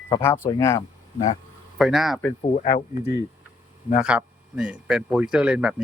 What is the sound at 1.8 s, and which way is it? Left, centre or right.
Speech, centre.